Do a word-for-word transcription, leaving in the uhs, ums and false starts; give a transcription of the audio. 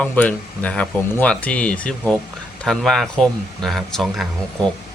องเบิงนะครับผมงวดที่ สิบหกธันวาคมนะครับสองห้าหกหก